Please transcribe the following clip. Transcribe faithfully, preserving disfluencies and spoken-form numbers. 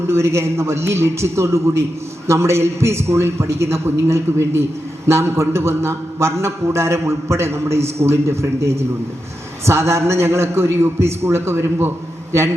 കൊണ്ടുവരിക എന്ന വലിയ ലക്ഷ്യത്തോടു കൂടി നമ്മുടെ എൽ പി സ്കൂളിൽ പഠിക്കുന്ന കുഞ്ഞുങ്ങൾക്ക് വേണ്ടി നാം കൊണ്ടുവന്ന വർണ്ണക്കൂടാരം ഉൾപ്പെടെ നമ്മുടെ ഈ സ്കൂളിന്റെ ഫ്രണ്ടേജിലുണ്ട്. സാധാരണ ഞങ്ങളൊക്കെ ഒരു യു പി സ്കൂളൊക്കെ വരുമ്പോൾ രണ്ട്.